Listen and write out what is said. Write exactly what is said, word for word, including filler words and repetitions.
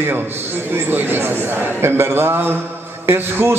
Dios. En verdad, es justo.